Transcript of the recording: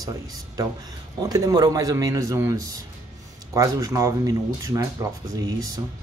Só isso. Então, ontem demorou mais ou menos quase uns 9 minutos, né, pra fazer isso.